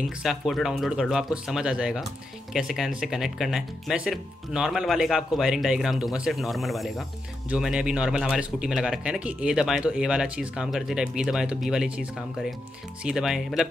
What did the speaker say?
Link से आप photo download कर लो, आपको समझ आ जाएगा कैसे कैसे कनेक्ट करना है। मैं सिर्फ नॉर्मल वाले का आपको वायरिंग डायग्राम दूंगा, सिर्फ नॉर्मल वाले का, जो मैंने अभी नॉर्मल हमारे स्कूटी में लगा रखा है ना कि ए दबाएं तो ए वाला चीज़ काम करती रहे, बी दबाएं तो बी वाली चीज़ काम करे, सी दबाएं, मतलब।